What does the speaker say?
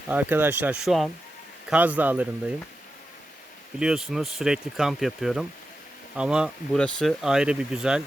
Arkadaşlar şu an Kaz Dağları'ndayım. Biliyorsunuz sürekli kamp yapıyorum. Ama burası ayrı bir güzel.